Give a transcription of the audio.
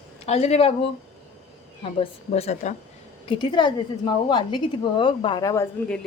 आले रे बाबू. हां, बस बस. आता किती त्रास देतेस माऊ. वाजले किती बघ, 12 वाजून गेले.